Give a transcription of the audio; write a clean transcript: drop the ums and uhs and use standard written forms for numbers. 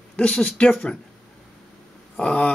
This is different.